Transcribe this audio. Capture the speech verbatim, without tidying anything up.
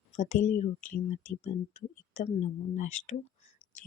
વધેલી રોટલીમાંથી બનતું એકદમ નવો નાસ્તો.